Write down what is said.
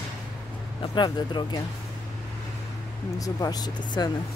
Naprawdę drogie. Zobaczcie te ceny.